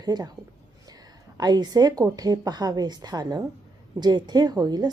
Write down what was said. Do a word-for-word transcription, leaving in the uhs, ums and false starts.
राहू. ऐसे कोठे पहावे स्थान, जेथे होईल.